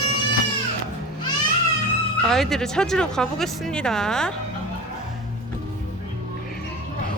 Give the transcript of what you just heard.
아이들을 찾으러 가보겠습니다.